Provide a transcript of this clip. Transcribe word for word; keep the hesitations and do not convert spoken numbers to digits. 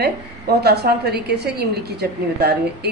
मैं बहुत आसान तरीके से इमली की चटनी बता रही हूँ।